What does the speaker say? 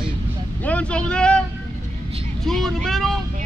One's over there, two in the middle.